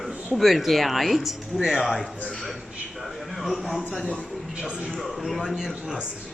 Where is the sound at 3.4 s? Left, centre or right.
Centre.